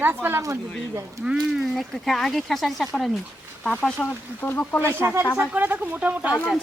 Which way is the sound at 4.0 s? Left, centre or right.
Left.